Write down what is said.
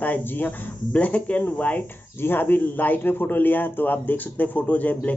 है। जी हाँ, black and white. जी हाँ, अभी लाइट में फोटो लिया है तो आप देख सकते हैं फोटो जो है ब्लैक।